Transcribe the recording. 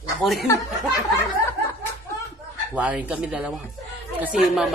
Ako rin. Warin kami dalawa. Kasi mama.